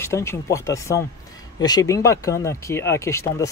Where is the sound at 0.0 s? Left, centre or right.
Centre.